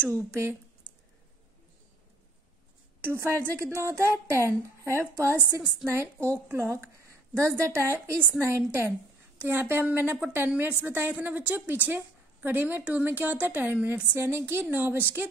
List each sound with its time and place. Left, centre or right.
0.1 s a woman's voice: right
3.0 s a woman's voice: right
5.3 s a woman's voice: right
5.9 s a woman's voice: right
14.1 s a woman's voice: right